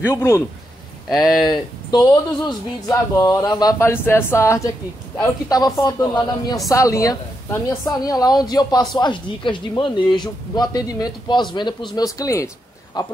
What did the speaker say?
Viu, Bruno? Todos os vídeos agora vai aparecer essa arte aqui. É o que estava faltando lá na minha salinha. Na minha salinha lá onde eu passo as dicas de manejo do atendimento pós-venda para os meus clientes.